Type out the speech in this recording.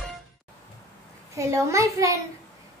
Hello, my friend.